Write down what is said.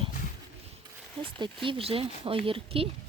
Ось такі вже огірки.